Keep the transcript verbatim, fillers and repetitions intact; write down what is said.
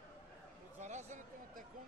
От зараждането на таеквондо.